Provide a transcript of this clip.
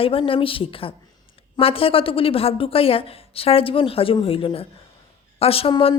পাইবার নামই শিক্ষা। মাথায় কতগুলি ভাব ঢুকাইয়া সারা জীবন হজম হইল না। অসম্বন্ধ।